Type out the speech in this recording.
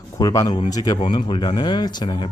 골반을 움직여보는 훈련을 진행해.